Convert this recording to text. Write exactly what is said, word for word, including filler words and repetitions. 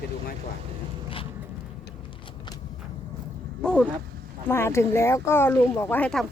ไปดูไม้กวาดนะครับ ปูด มาถึงแล้วก็ลุงบอกว่าให้ทำ